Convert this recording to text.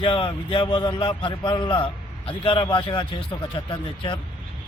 విద్యాబోధనల పరిపాలనల అధికార భాషగా చేస్తూ ఒక చట్టం తెచ్చారు.